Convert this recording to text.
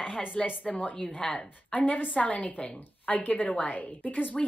Has less than what you have. I never sell anything. I give it away because we